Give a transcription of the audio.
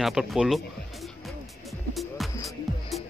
यहाँ पर पोलो।